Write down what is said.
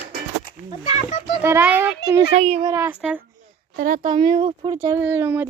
तर I hope तुम्ही सगळी बरं असाल. तर आता मी पुढच्या व्हिडिओमध्ये.